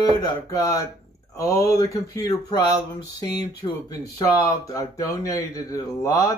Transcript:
I've got all the computer problems seem to have been solved. I've donated a lot.